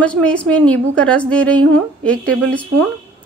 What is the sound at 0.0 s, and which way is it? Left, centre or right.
Speech, centre.